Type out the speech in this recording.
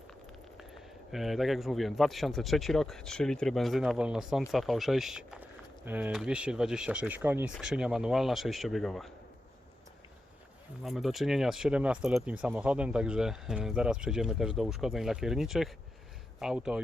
Tak jak już mówiłem, 2003 rok, 3 litry benzyna wolnossąca V6, 226 koni, skrzynia manualna, sześciobiegowa. Mamy do czynienia z 17-letnim samochodem, także zaraz przejdziemy też do uszkodzeń lakierniczych. Auto